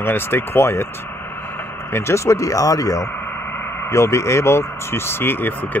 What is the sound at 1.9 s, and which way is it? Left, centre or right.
Speech, left.